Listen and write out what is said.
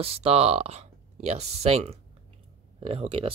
Star 日升，你好記得。